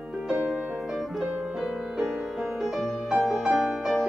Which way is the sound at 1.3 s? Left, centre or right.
Centre.